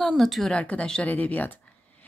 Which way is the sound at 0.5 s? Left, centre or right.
Centre.